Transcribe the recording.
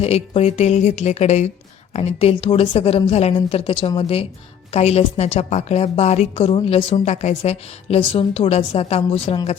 एक पळी तेल घेतले कढईत आणि तेल थोडंसं गरम झाल्यानंतर त्याच्यामध्ये काही लसणाच्या पाकळ्या बारीक करून लसूण टाकायचं आहे. लसूण थोडासा तांबूस रंगाचा.